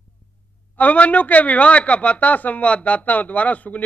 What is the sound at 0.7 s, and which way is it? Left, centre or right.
A man's voice, left.